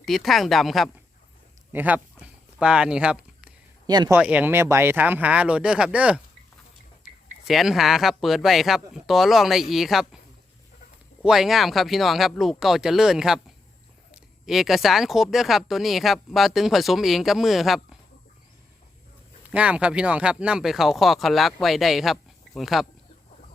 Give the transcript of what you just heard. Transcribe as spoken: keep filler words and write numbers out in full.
ติดทางดำครับ นี่ครับ ปลานี่ครับ เฮียนพ่อแองแม่ใบถามหาโรดเดอร์ครับเด้อ แสนหาครับเปิดไว้ครับตัวร่องในอีครับ ควายงามครับพี่น้องครับ ลูกเก่าเจริญครับ เอกสารครบเด้อครับ ตัวนี้ครับบ่าวตึงผสมเองกับมือครับ งามครับพี่น้องครับนำไปเขาข้อเขาลักไว้ได้ครับขอบคุณครับ